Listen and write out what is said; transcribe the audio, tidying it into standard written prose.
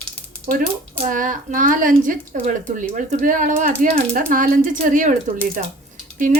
ഒരു 4-5 വെളുത്തുള്ളി, വെളുത്തുള്ളിയുടെ അളവ് അധികം ഉണ്ട്, 4-5 ചെറിയ വെളുത്തുള്ളി കേട്ടോ. പിന്നെ